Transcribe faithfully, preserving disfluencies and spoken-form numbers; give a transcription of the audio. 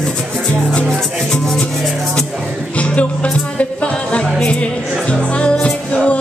Don't mind if I like it. I like the